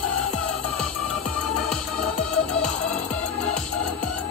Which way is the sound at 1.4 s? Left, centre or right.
Centre.